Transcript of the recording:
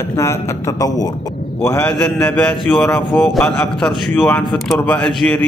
أثناء التطور. وهذا النبات يعرف الأكثر شيوعا في التربة الجيرية.